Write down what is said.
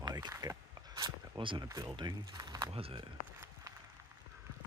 Like, that wasn't a building, was it?